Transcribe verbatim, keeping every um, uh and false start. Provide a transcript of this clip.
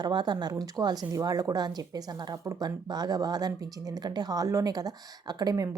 తర్వాత అన్నారు, ఉంచుకోవాల్సింది వాళ్ళు కూడా అని చెప్పేసి అన్నారు. అప్పుడు బాగా బాధ అనిపించింది, ఎందుకంటే హాల్లోనే కదా, అక్కడే మేము.